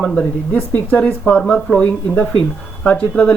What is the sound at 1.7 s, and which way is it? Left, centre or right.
Speech, centre.